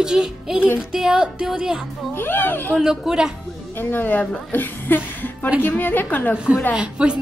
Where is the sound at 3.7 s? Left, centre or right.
Left.